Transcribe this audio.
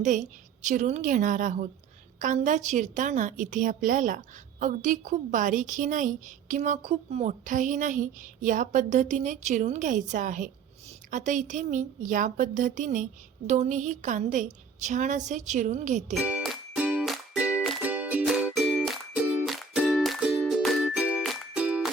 चिरून घेणार आहोत. कांदा चिरताना इथे आपल्याला अगदी खूप बारीकही नाही किंवा खूप मोठाही नाही या पद्धतीने चिरून घ्यायचा आहे. आता इथे मी या पद्धतीने दोन्हीही कांदे छान असे चिरून घेते.